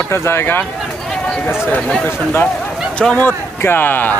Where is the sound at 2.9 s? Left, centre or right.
Centre.